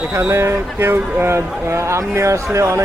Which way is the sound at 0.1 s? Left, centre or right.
Right.